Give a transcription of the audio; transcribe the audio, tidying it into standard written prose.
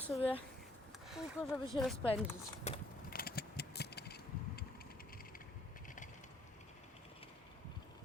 Sobie kółko, żeby się rozpędzić.